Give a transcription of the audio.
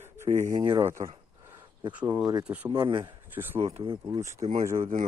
Що є генератор. Якщо говорити сумарне число, то ви получите майже одинаково.